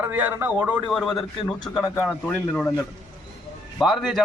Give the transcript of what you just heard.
பாரதியார்னா ஓடோடி வருவதற்கு நூற்றுக்கணக்கான தொழில் நிறுவனங்கள். பாரதிய.